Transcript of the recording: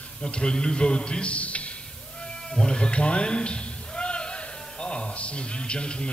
Notre nouveau disque, One of a Kind. Ah, some of you gentlemen.